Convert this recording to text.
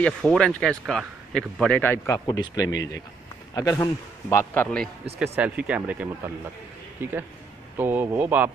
ये 4 इंच का इसका एक बड़े टाइप का आपको डिस्प्ले मिल जाएगा। अगर हम बात कर लें इसके सेल्फी कैमरे के मुतल्लिक, ठीक है, तो वो।